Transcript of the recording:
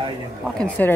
I'll consider.